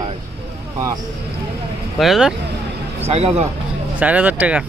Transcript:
5। কয় হাজার? 4000। 4000 টাকা।